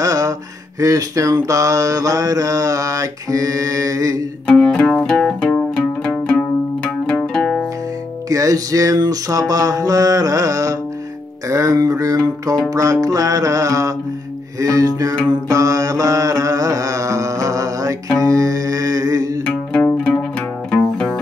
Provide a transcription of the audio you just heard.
Hüznüm dağlara küs. Gözüm sabahlara, ömrüm topraklara, hüznüm dağlara küs.